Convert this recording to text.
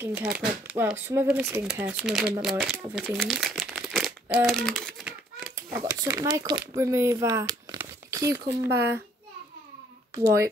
Skincare, well, some of them are skincare, some of them are like other things. I got some makeup remover, cucumber wipe.